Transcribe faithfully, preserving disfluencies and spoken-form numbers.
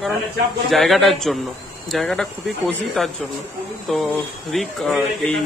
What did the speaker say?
কারণ জায়গাটার জন্য, জায়গাটা খুবই কোজি তার জন্য। তো রিক এই।